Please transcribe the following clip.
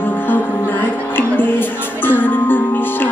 เราเข้ากันได้คงดีเธอนั้นไม่ชอบ